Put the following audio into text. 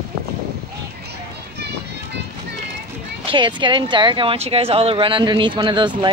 Okay, it's getting dark. I want you guys all to run underneath one of those lights.